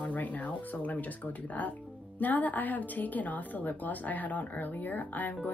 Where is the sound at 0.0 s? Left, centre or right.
Left.